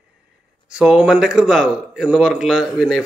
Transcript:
സോമന്റെ കൃതാവ് എന്ന് പറഞ്ഞിട്ടുള്ള വിനയ്.